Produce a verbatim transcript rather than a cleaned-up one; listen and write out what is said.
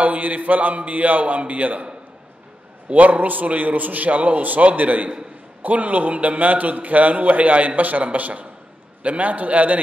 Uu yidhi: falambiyaau ambiyada, warusulu iyo rusushii Alla uu soo diray, kulluhum dhammaantood kaanuu waxay ahaayeen basharan bashar, dhammaantood aadanay.